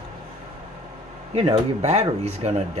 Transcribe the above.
You know, your battery's going to